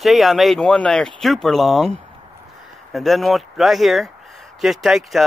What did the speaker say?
See, I made one there super long, and then one right here just takes